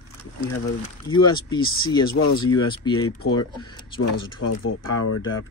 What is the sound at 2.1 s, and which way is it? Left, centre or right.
Speech, left.